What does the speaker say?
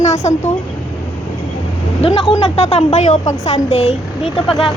Nasan to? Doon ako nagtatambay oh pag Sunday. Dito pag